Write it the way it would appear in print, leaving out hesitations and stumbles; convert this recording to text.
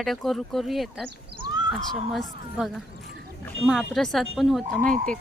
करू करू येतात अशा मस्त. बघा, महाप्रसाद पण होता माहिती.